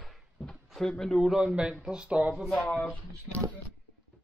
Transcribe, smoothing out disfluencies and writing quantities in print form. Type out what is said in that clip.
5 minutter, en mand, der stoppede mig og skulle snakke lidt.